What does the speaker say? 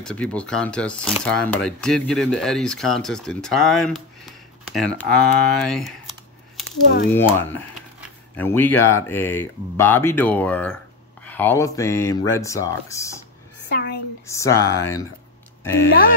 To people's contests in time, but I did get into Eddie's contest in time, and I won. And we got a Bobby Doerr Hall of Fame Red Sox sign. And